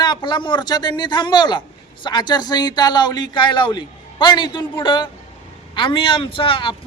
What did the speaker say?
आपला मोर्चा त्यांनी थांबवला, आचारसंहिता लावली, काय लावली, पण इथून पुढं आम्ही आमचा.